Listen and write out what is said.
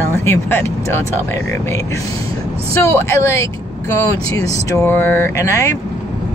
Anybody. Don't tell my roommate. So I like go to the store and I